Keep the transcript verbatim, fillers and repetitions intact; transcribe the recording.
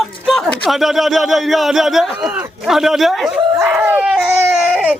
Ada ada ada ada ada ada ada ada ada.